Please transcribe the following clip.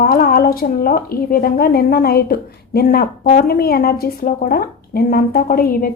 వాళ్ళ ఆలోచనలో ఈ విధంగా నిన్న నైట్, నిన్న పౌర్ణమి ఎనర్జీస్లో కూడా నిన్నంతా కూడా ఈ వ్యక్తి.